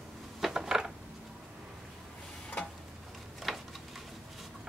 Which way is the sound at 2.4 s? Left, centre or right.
Left.